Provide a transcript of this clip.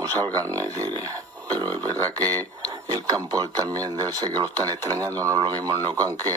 Salgan, es decir, pero es verdad que el campo también debe ser que lo están extrañando, no es lo mismo el Nou Camp que